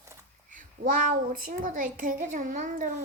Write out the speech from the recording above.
와우, 친구들 되게 잘 만드는.